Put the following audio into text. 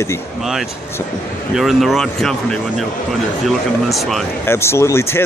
Mate, you're in the right company if you're looking this way. Absolutely.